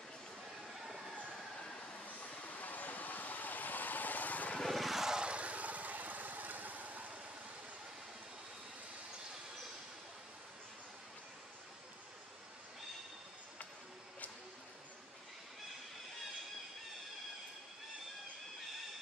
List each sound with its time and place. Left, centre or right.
1.8 s vehicle: left
4.6 s vehicle: centre
5.2 s vehicle: right